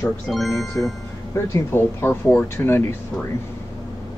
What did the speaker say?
Strokes than we need to. 13th hole, par 4, 293.